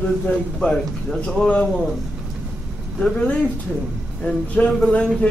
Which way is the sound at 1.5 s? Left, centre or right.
Centre.